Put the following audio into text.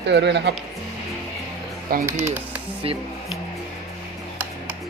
เตอร์ด้วยนะครับ ตั้งที่ 10